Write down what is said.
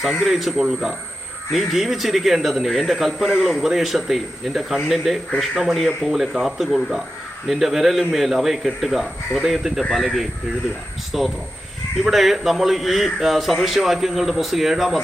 സംഗ്രഹിച്ചു കൊള്ളുക. നീ ജീവിച്ചിരിക്കേണ്ടതിന് എന്റെ കൽപ്പനകളും ഉപദേശത്തെയും നിന്റെ കണ്ണിന്റെ കൃഷ്ണമണിയെപ്പോലെ കാത്തുകൊള്ളുക. നിന്റെ വിരലുമേൽ അവയെ കെട്ടുക, ഹൃദയത്തിന്റെ പലകയിൽ എഴുതുക. സ്തോത്രം. ഇവിടെ നമ്മൾ ഈ സദൃശ്യവാക്യങ്ങളുടെ പുസ്തകം 7-ാം.